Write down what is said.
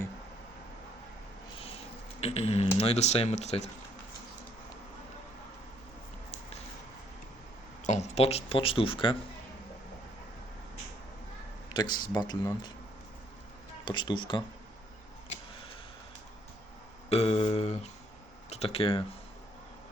No i dostajemy tutaj tak. O, pocztówkę. Texas Battleland. Pocztówka. To takie.